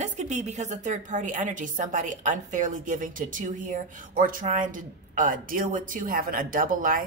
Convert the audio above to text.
This could be because of third party energy, somebody unfairly giving to two here, or trying to deal with two, having a double life.